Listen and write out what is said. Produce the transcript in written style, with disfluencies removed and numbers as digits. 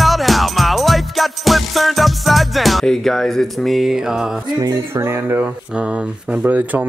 How my life got flipped, turned upside down. Hey guys, it's me, Fernando. My brother told